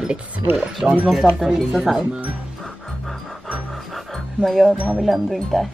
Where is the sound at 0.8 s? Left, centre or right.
Right.